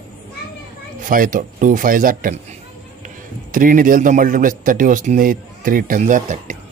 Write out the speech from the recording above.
5తో 2 5 are 10. 3ని దేనితో multiply 30 వస్తుంది? 3 10 are 30.